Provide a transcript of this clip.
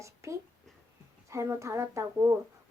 잘못 닫았다고.